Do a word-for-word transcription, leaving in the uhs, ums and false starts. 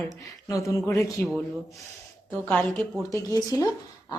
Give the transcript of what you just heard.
নতুন করে কি বলবো। তো কালকে পড়তে গিয়েছিল।